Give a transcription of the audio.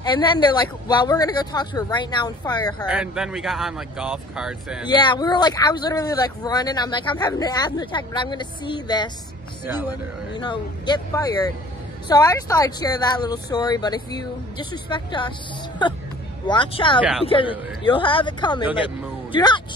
And then they're like, well, we're gonna go talk to her right now and fire her. And then we got on like golf carts and... Yeah, we were like, I was literally like running. I'm like, I'm having an asthma attack, but I'm gonna see this. See you, you know, get fired. So I just thought I'd share that little story, but if you disrespect us, watch out, because you'll have it coming. You'll get mooned. Do not